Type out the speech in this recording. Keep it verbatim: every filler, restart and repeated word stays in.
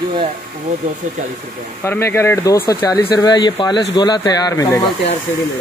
जो है वो दो सौ चालीस रुपये है। फर्मे का रेट दो सौ चालीस रुपये है। ये पालिश गोला तैयार मिलेगा, तैयार सीढ़ी।